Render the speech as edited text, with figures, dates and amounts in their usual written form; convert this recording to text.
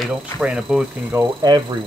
They don't spray in a booth can go everywhere.